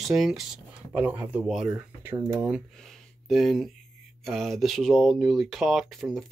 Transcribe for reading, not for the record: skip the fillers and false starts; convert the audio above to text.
Sinks, but I don't have the water turned on. Then this was all newly caulked from the